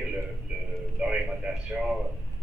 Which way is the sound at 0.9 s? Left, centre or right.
Centre.